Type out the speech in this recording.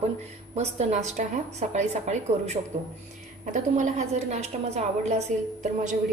आपण मस्त नाश्ता हा सकाळी सकाळी करू शकतो. आता तुम्हाला हा जर नाश्ता माझा आवडला असेल तर माझ्या व्हिडिओ.